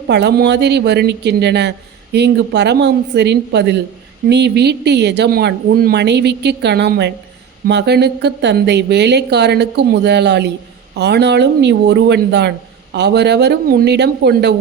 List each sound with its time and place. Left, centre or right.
0.1 s speech: right